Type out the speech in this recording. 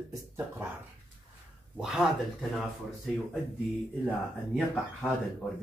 الاستقرار، وهذا التنافر سيؤدي إلى أن يقع هذا.